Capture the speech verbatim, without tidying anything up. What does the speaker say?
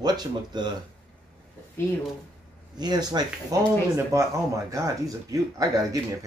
Whatchamacallit? The feel. Yeah, it's like, like foam in the bottom. Oh my God, these are beautiful. I gotta get me a pair.